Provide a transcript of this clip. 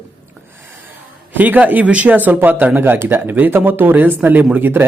ಈಗ ಈ ವಿಷಯ ಸ್ವಲ್ಪ ತಣ್ಣಗಾಗಿದೆ. ನಿವೇದಿತಾ ಮತ್ತು ರೀಲ್ಸ್ನಲ್ಲಿ ಮುಳುಗಿದ್ರೆ.